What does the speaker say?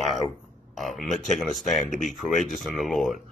Taking a stand to be courageous in the Lord.